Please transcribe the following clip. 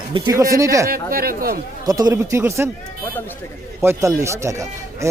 বিক্রি করছেন এটা? কত করে বিক্রি করছেন? 45 টাকা।